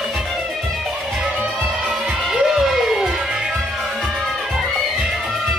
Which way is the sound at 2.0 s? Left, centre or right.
Centre.